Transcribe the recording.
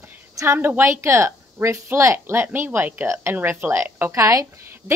Time to wake up, reflect. Let me wake up and reflect, okay?